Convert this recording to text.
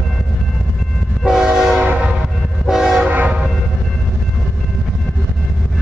(no speech)